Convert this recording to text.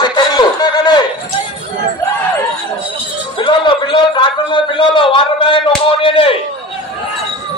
సెకండ్లు. పిల్లలు, పిల్లలు, ట్రాక్టర్లో పిల్లలు, వాటర్ బ్యాగ్ ఒక్కొక్కటి.